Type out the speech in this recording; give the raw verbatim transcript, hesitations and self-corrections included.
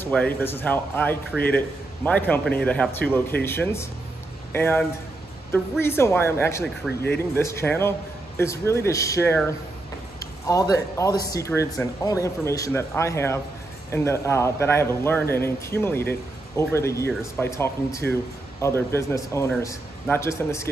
Way. This is how I created my company to have two locations. And the reason why I'm actually creating this channel is really to share all the all the secrets and all the information that I have and the, uh, that I have learned and accumulated over the years by talking to other business owners, not just in the